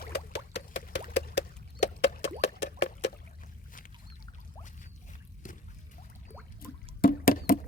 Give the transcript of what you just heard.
(no speech)